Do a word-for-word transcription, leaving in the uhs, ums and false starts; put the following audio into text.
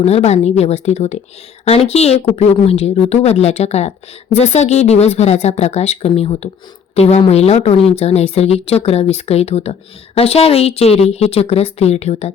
पुनर्बांधणी व्यवस्थित होते. आणखी एक उपयोग म्हणजे ऋतू बदलाच्या काळात, जसं की दिवसभराचा प्रकाश कमी होतो, तेव्हा मेलाटोनिनचं नैसर्गिक चक्र विस्कळीत होतं. अशा वेळी चेरी हे चक्र स्थिर ठेवतात.